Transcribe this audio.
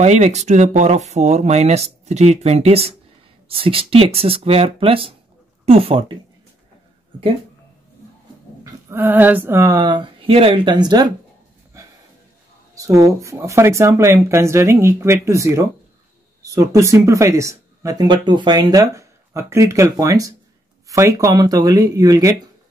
5x to the power of 4 minus 320 is 60x square plus 240. Okay, as here I will consider, so for example I am considering equate to 0. So to simplify this, nothing but to find the critical points, 5 common ತಗೊಳ್ಳಿ, you will get.